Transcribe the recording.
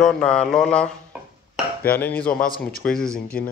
Na Lola, peaneni hizo mask mchukue hizi zingine.